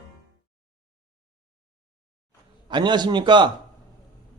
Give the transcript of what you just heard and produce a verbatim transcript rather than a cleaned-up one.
안녕하십니까.